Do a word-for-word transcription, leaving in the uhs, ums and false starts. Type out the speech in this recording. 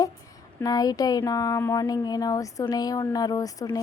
Night అయినా morning అయినా వస్తూనే ఉన్నారు, వస్తూనే.